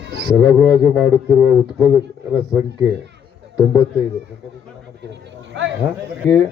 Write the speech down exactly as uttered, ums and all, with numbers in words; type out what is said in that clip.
ಸರಬರಾಜು ಮಾಡುತ್ತಿರುವ ಉತ್ಪಾದಕರ ಸಂಖ್ಯೆ ತೊಂಬತ್ತೈದು. ಹಾ? ಕ್ಕೆ.